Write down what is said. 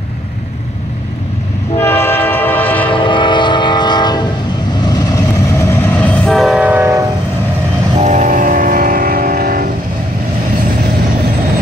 (no speech)